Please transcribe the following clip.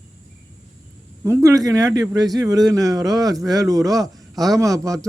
உங்களுக்கு native place விருதுநகரோ வேலூரோ அகமதாபாத்தோ.